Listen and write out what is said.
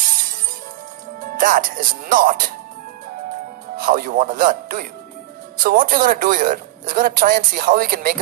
That is not how you want to learn, do you? So what we're going to do here is going to try and see how we can make